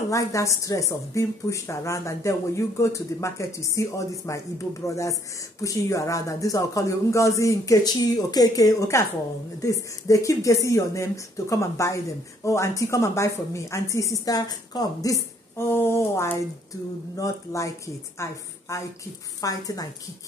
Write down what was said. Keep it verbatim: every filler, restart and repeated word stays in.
Like that stress of being pushed around, and then when you go to the market, you see all these my Igbo brothers pushing you around, and this I'll call you Ngozi, Nkechi, Okeke, Okafo. This, they keep guessing your name to come and buy them. Oh, auntie, come and buy from me. Auntie, sister, come. This, oh, I do not like it. I, I keep fighting and kicking.